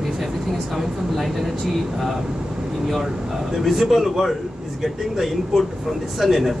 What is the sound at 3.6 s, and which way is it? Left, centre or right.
Speech, centre.